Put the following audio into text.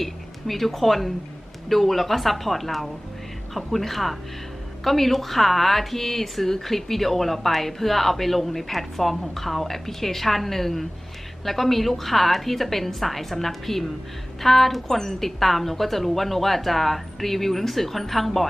มีทุกคนดูแล้วก็ support เรา ขอบคุณค่ะ ก็มีลูกค้าที่ซื้อคลิปวิดีโอเราไปเพื่อเอาไปลงในแพลตฟอร์มของเขาแอปพลิเคชันหนึ่ง แล้วก็มีลูกค้าที่จะเป็นสายสำนักพิมพ์ ถ้าทุกคนติดตามนกก็จะรู้ว่านกอาจจะรีวิวหนังสือค่อนข้างบ่อย